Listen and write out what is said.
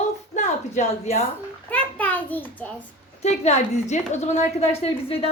Of, ne yapacağız ya? Tekrar diyeceğiz. Tekrar dizeceğiz. O zaman arkadaşlar biz veda.